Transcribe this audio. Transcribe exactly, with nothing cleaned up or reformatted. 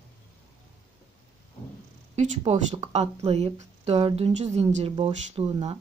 üç boşluk atlayıp dördüncü zincir boşluğuna.